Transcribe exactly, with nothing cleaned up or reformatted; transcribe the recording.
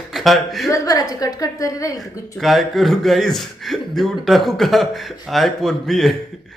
काय? दिवसभराची कटकट तरी राहील ती गुच्चू. काय करू गाईज, देऊन टाकू का आयफोन मी?